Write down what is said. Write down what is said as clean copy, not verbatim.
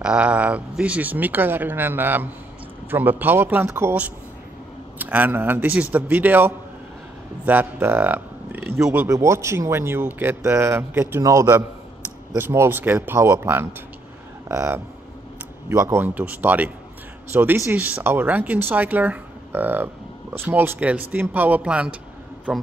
This is Mika Järvinen from the power plant course, and this is the video that you will be watching when you get to know the small-scale power plant you are going to study. So this is our Rankine cycler, small-scale steam power plant from